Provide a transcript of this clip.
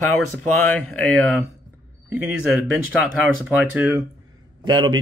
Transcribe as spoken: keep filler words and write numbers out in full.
Power supply. A uh, you can use a benchtop power supply too. That'll be